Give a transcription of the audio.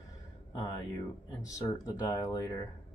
You insert the dilator.